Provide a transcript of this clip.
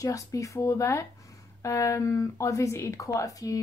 Just before that, I visited quite a few.